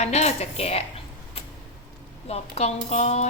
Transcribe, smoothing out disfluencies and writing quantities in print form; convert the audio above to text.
เด้อ จะแกะรอบกล่องก่อ